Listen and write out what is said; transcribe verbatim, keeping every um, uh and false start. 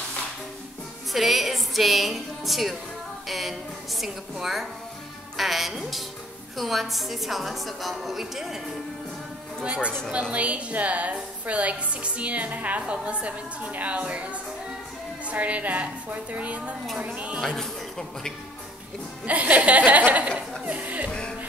Today is day two in Singapore, and who wants to tell us about what we did? We went to Malaysia for like sixteen and a half, almost seventeen hours. Started at four thirty in the morning. I know, I'm like...